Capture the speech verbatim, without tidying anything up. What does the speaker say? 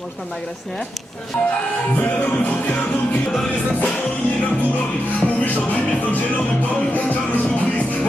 Można nagrać, nie? Wylewamy wódkę na dupki, nadal jestem sobą i nie gram tu roli. Mówisz o dripie, to zielony pomnik, czarnuszku please.